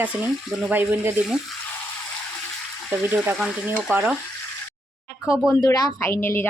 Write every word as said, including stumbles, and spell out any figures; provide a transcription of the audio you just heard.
আসেনি, দুনো ভাই বোনরা দিমু। তো ভিডিওটা কন্টিনিউ করো। দেখো বন্ধুরা, ফাইনালি।